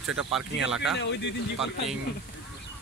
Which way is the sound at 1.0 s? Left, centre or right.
Left.